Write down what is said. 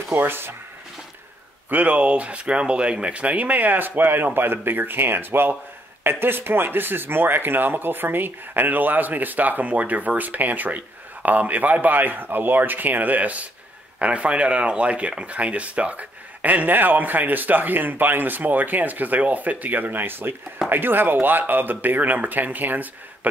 Of course, good old scrambled egg mix. Now you may ask why I don't buy the bigger cans. Well, at this point, this is more economical for me, and it allows me to stock a more diverse pantry. If I buy a large can of this, and I find out I don't like it, I'm kind of stuck. And now I'm kind of stuck in buying the smaller cans because they all fit together nicely. I do have a lot of the bigger number 10 cans, but